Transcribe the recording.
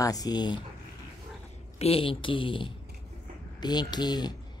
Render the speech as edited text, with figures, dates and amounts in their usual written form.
Si Pinky. Pinky.